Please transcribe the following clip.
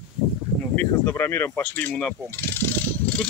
Ну, Миха с Добромиром пошли ему на помощь. Тут